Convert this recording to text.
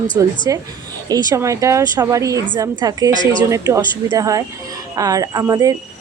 চলছে। এই সময়টা সবারই এক্সাম থাকে, সেই জন্য একটু অসুবিধা হয়। আর আমাদের।